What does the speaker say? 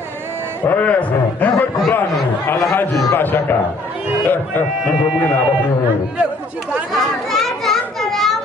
Oh yes, Igwe Kubanu Alhaji Bashaka. Igwe mmiri na-agbapụ iwu.